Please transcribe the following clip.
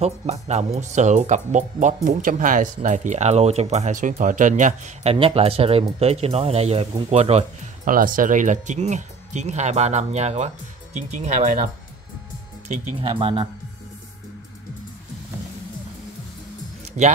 Thúc bác nào muốn sở hữu cặp Bose 4.2 này thì alo trong qua hai số điện thoại trên nha. Em nhắc lại series một tí chứ nói nãy giờ em cũng quên rồi. Nó là series là 99235 nha các bác. 99235. 99235. Giá.